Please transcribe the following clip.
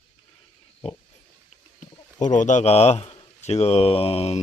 올라오다가 지금.